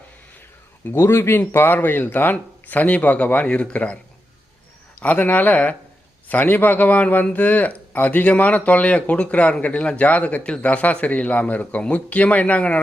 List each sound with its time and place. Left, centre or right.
0.9 s a man's voice: left